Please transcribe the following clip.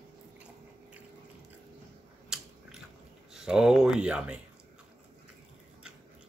So yummy.